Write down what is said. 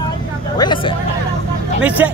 Weh yuh seh? Mi seh